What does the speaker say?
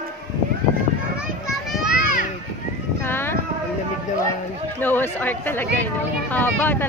Ha? Ang lamig naman. Noah's Ark talaga, no? Haba talaga.